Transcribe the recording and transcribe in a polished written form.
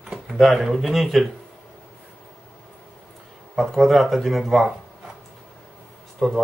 Далее удлинитель под квадрат 1,2 120.